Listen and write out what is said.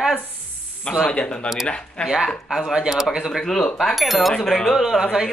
Yes. Langsung aja tontonin lah. Ya, langsung aja, nggak pakai subrek dulu. Pakai dong subrek dulu. Langsung aja.